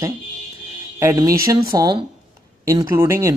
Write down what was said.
Admission form including.